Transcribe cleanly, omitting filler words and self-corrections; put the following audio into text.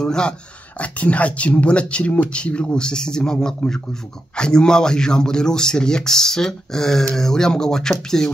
Ati nta kintu mbona kirimo kibi rwose, sinzi impamvu mwakomeje kubivugaho. Hanyuma baha ijambo rero Seriex, uriya mugabo wacapye.